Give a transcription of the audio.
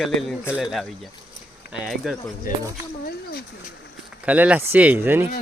ખલેલી ખલેલા આવી ગયા. અહીંયા આગળ પણ છે જો. ખલેલા છે ઈ, જો ની.